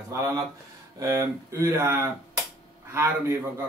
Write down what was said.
Vállalnak. Őrá 3 év a